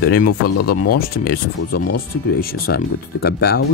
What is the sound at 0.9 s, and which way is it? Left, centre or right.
Speech, left.